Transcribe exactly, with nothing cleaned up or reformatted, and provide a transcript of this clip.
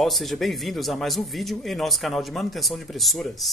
Sejam bem-vindos a mais um vídeo em nosso canal de manutenção de impressoras.